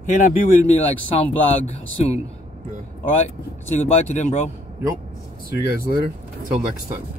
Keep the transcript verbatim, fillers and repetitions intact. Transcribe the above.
He gonna be with me like some vlog soon. Yeah. All right, say goodbye to them, bro. Yup. See you guys later. Till next time.